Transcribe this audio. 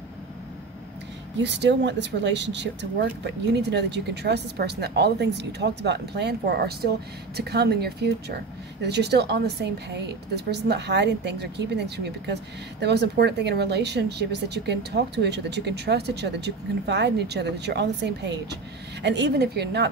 You still want this relationship to work, but you need to know that you can trust this person, that all the things that you talked about and planned for are still to come in your future, that you're still on the same page. This person's not hiding things or keeping things from you, because the most important thing in a relationship is that you can talk to each other, that you can trust each other, that you can confide in each other, that you're on the same page. And even if you're not,